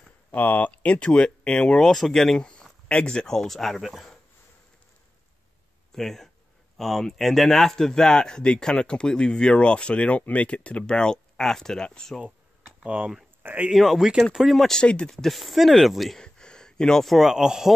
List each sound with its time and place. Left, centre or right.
0.3 s speech: left; by 4.2 s centre
5.9 s a sound: centre
6.8 s speech: centre
12.8 s speech: right
13.4 s a sound: right
13.7 s speech: centre
14.8 s speech: centre
15.2 s speech: centre
16.2 s a sound: centre
17.3 s speech: centre